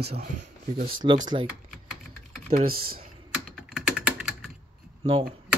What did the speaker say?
So because looks like there's no.